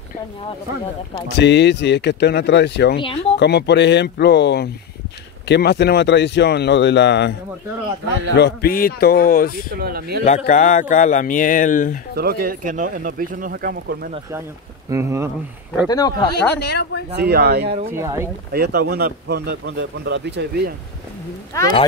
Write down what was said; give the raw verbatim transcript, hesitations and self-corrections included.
Sí, sí, es que esto es una tradición. Como por ejemplo, ¿qué más tenemos de tradición? Lo de la, los pitos, la caca, la miel. Solo que, que no, en los bichos no sacamos colmena este año. Uh-huh. Pero tenemos que sacar. Enero, pues. Sí hay. Sí hay. Ahí está una donde, donde, donde las bichas vivían.